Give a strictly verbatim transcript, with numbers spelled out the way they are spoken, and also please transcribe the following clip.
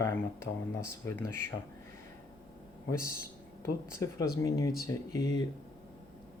То у нас видно, що ось тут цифра змінюється, і